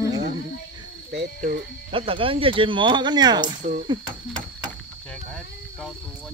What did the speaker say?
Bé tự. Đó là cái gì mỏ cái nè.